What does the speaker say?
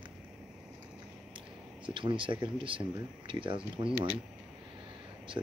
It's the 22nd of December, 2021. So